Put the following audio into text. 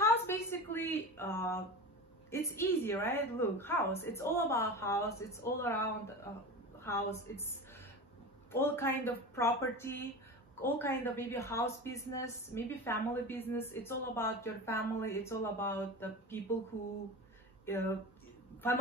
House basically, it's easy, right? Look, house, it's all about house, it's all around house, it's all kind of property, all kind of maybe house business, maybe family business. It's all about your family, it's all about the people who family.